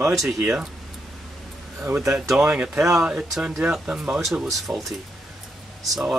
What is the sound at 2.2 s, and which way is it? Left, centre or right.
Speech, centre.